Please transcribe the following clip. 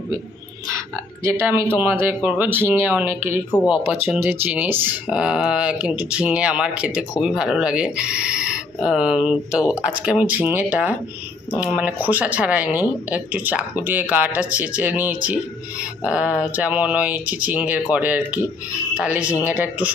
যেটা আমি তোমাদের করব, ঝিঙে অনেকেরই খুব অপছন্দের জিনিস, কিন্তু ঝিঙে আমার খেতে খুবই ভালো লাগে। তো আজকে আমি ঝিঙেটা মানে খোসা ছাড়াইনি, একটু চাকু দিয়ে গাটা চেঁচে নিয়েছি, যেমন ওই চিচিঙ্গের করে আর কি। তাহলে ঝিঙেটা একটু।